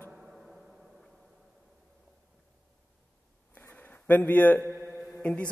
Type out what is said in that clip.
Wenn wir in dieser